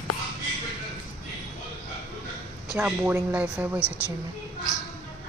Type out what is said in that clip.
क्या boring life है भाई सच्ची में।